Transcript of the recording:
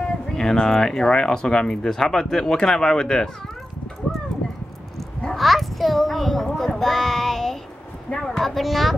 And Uriah also got me this. How about this? What can I buy with this? Also, you could buy a binocular.